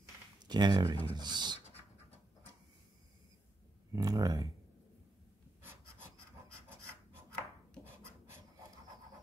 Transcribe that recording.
Jerry's. All right.